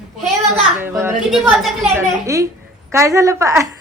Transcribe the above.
हे बघा, किती मोठं लँड आहे. ई, काय झालं?